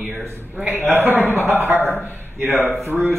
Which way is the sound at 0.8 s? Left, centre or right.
Right.